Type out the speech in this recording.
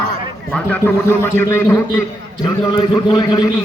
পাল্টা আক্রমণ করবার জন্য এই মুহূর্তে চন্দ্রালয় ফুটবল একাডেমি।